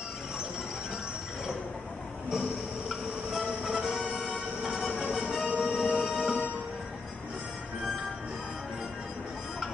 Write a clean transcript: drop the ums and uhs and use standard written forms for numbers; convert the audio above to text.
(no speech)